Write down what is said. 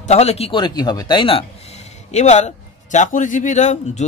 তাহলে কি করে কি হবে, তাই না? এবার চাকরিজীবীরা।